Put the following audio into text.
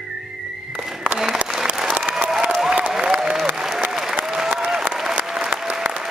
Thank you.